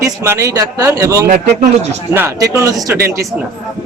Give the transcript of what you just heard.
মানেই ডাক্তার এবং না, টেকনোলজিস্ট। না, টেকনোলজিস্ট ডেন্টিস্ট না।